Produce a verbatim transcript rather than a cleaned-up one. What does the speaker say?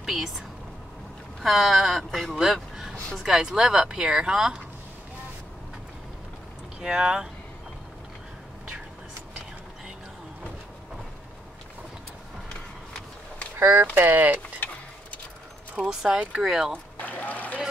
Bees. Huh, they live, those guys live up here, huh? Yeah. Turn this damn thing off. Perfect. Poolside grill.